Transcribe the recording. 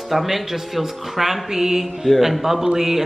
Stomach just feels crampy and bubbly.